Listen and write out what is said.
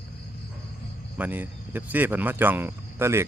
บัดนี้ FC เพิ่นมาจ้องแตะเลข